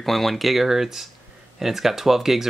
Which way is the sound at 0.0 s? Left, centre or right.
Centre.